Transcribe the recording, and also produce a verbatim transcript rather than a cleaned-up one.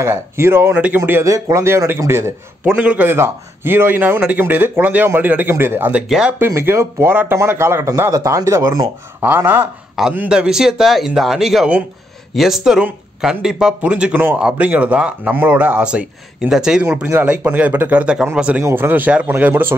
ஹீரோவும் நடிக்க முடியாது, குழந்தையாவும் நடிக்க முடியாது. பொண்ணுங்களுக்கு அதுதான், ஹீரோயினாவும் நடிக்க முடியாது, குழந்தையாவும் மறுபடியும் நடிக்க முடியாது. அந்த கேப்பு மிகவும் போராட்டமான காலகட்டம் தான், அதை தாண்டி தான் வரணும். ஆனால் அந்த விஷயத்தை இந்த அனிகாவும் எஸ்தரும் கண்டிப்பாக புரிஞ்சுக்கணும் அப்படிங்கிறது தான் நம்மளோட ஆசை. இந்த செய்தி உங்களுக்கு புரிஞ்சா லைக் பண்ணுங்கள், அதை பற்றி கருத்தை கமெண்ட் பாக்ஸ் உங்கள் ஃப்ரெண்ட்ஸ் ஷேர் பண்ணுங்கள். இது மட்டும்.